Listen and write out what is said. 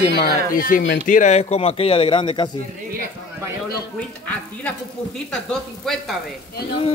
Y sin mentira es como aquella de grande casi. Mire, vaya los cuenta, así las pupusitas, 2.50, ve.